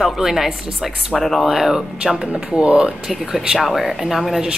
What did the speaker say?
Felt really nice to just like sweat it all out, jump in the pool, take a quick shower, and now I'm gonna just